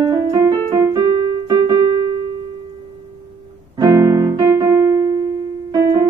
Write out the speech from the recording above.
(no speech)